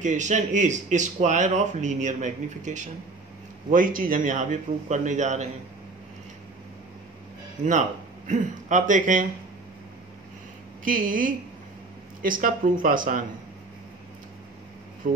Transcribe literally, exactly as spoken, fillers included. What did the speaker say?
Is square of linear magnification. वही चीज हम यहाँ भी प्रूव करने जा रहे हैं। नाउ आप देखें कि इसका प्रूफ आसान है।